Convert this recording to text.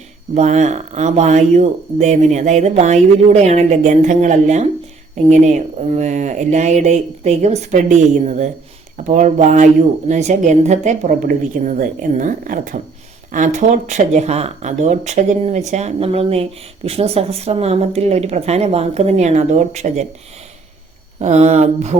ആ വായുദേവന്, അതായത് വായുവിലൂടെയാണല്ലോ ഗന്ധങ്ങളെല്ലാം ഇങ്ങനെ എല്ലായിടത്തേക്കും സ്പ്രെഡ് ചെയ്യുന്നത്. അപ്പോൾ വായു എന്ന് വെച്ചാൽ ഗന്ധത്തെ പുറപ്പെടുവിക്കുന്നത് എന്ന് അർത്ഥം. അധോക്ഷജ, അധോക്ഷജൻ എന്ന് വെച്ചാൽ നമ്മൾ വിഷ്ണു സഹസ്രനാമത്തിൽ ഒരു പ്രധാന വാക്ക് തന്നെയാണ് അധോക്ഷജൻ.